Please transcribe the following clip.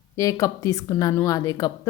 A cup తీసుకున్నాను అదే కప్తో.